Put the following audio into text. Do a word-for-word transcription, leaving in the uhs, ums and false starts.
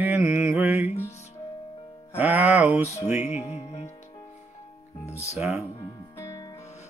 Grace, how sweet the sound.